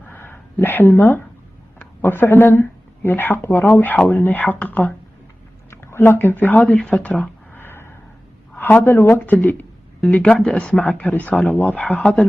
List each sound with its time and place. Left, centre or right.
0.0 s a sound: left
2.0 s speech: left
3.4 s speech: left
4.1 s speech: left
5.7 s speech: left
7.5 s a sound: left
8.5 s a woman's voice: left
10.1 s speech: centre
12.0 s speech: centre